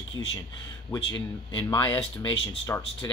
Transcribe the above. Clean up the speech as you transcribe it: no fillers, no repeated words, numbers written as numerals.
Which in my estimation starts today.